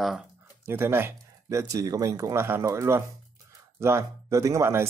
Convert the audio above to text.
Như thế này, địa chỉ của mình cũng là Hà Nội luôn. Rồi, giới tính các bạn này.